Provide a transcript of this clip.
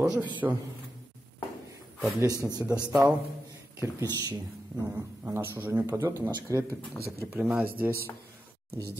Тоже все. Под лестницей достал кирпичи. Ну, она ж уже не упадет, она ж крепит, закреплена здесь и здесь.